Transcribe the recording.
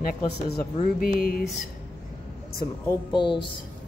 Necklaces of rubies, some opals.